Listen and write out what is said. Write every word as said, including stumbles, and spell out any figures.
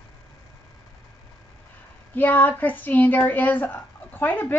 Yeah, Christine, there is quite a bit.